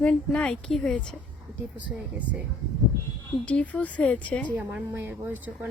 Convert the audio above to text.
নাই, কি হয়েছে? ডিভোর্স হয়ে গেছে। ডিভোর্স হয়েছে? জি, আমার মেয়ের বয়স যখন